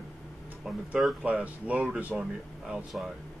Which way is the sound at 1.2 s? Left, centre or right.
Centre.